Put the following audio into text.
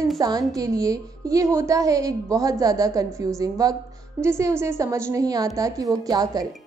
इंसान के लिए ये होता है एक बहुत ज़्यादा कंफ्यूजिंग वक्त, जिसे उसे समझ नहीं आता कि वो क्या करे।